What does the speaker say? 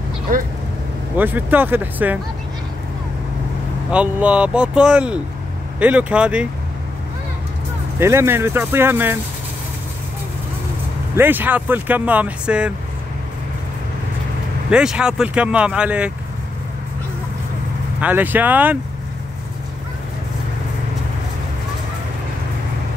وش بتاخذ حسين؟ الله بطل. إلك هذه؟ إلى من بتعطيها من؟ ليش حاط الكمام حسين؟ ليش حاط الكمام عليك؟ علشان؟